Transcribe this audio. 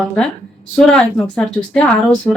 సూరా ఒకసారి చూస్తే 6వ సూరా.